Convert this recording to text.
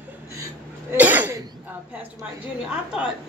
And I said, Pastor Mike Jr., I thought